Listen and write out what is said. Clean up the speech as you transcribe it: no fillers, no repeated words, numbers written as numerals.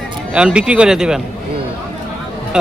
এখন বিক্রি করে দিবেন?